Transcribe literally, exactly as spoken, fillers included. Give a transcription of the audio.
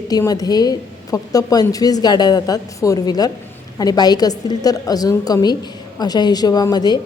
सिटीमध्ये फक्त पंचवीस गाड्या जातात फोर व्हीलर आणि बाईक असतील तर अजून कमी. अशा हिशोबामध्ये.